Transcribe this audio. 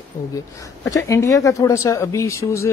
हो गया। अच्छा, इंडिया का थोड़ा सा अभी इश्यूज।